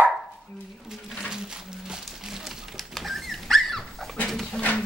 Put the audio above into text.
They were the only animals alive. With the children.